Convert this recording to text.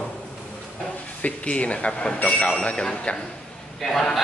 ซิกกี้นะครับ คนเก่าๆน่าจะรู้จัก